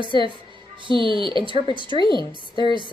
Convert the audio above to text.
Joseph, he interprets dreams. There's